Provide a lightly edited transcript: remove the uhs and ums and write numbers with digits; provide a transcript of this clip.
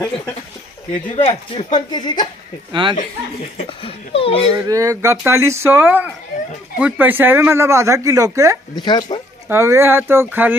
KG में 53 KG का। हाँ। अरे, 4100 कुछ पैसा है, मतलब आधा किलो के। दिखाए पर। अब ये है तो खल।